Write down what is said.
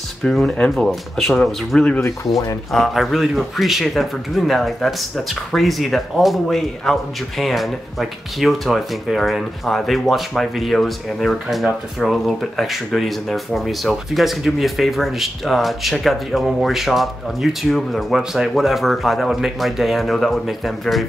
Spoon envelope. I thought that was really, really cool, and I really do appreciate them for doing that. Like, that's crazy that all the way out in Japan, like Kyoto, I think they are in, they watched my videos and they were kind enough to throw a little bit extra goodies in there for me. So if you guys can do me a favor and just check out the Omamori shop on YouTube or their website, whatever, that would make my day. I know that would make them very,